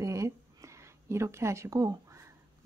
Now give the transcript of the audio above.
넷 이렇게 하시고.